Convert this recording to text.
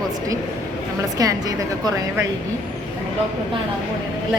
Post നമ്മൾ scan ചെയ്തൊക്കെ കുറേ വൈകി. നമ്മൾ ഡോക്ടറെ കാണാൻ പോണേണ് അല്ലേ?